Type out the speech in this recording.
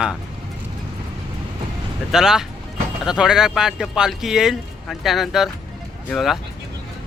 हां, तर चला, आता थोड्या वेळात ते पालखी येईल आणि त्यानंतर हे बघा.